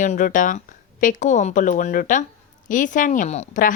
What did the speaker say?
ఉండుట, పెక్కు వంపులు ఉండుట. ఈశాన్యము.